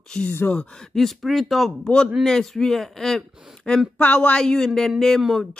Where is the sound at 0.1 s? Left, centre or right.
Centre.